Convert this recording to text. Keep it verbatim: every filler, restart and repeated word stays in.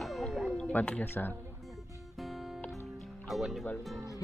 Pantai Hiasan. Awannya balik.